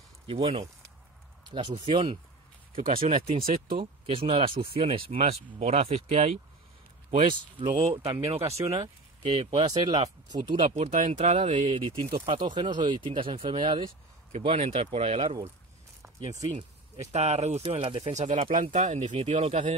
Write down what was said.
Y bueno, la succión que ocasiona este insecto, que es una de las succiones más voraces que hay, pues luego también ocasiona que pueda ser la futura puerta de entrada de distintos patógenos o de distintas enfermedades que puedan entrar por ahí al árbol. Y en fin, esta reducción en las defensas de la planta, en definitiva lo que hace